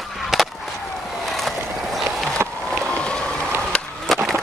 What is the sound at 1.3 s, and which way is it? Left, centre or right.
Vehicle, centre.